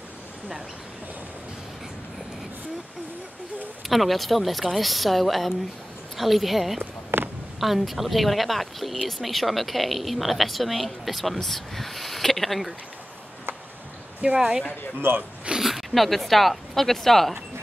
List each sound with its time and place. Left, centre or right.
3.8 s speech: centre
6.8 s a sound: right
7.6 s speech: centre
14.2 s speech: right
15.1 s speech: right
15.6 s speech: centre